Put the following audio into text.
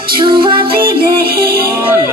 छुआ भी नहीं।